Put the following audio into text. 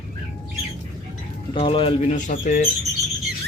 এটা হলো অ্যালবিনোর সাথে।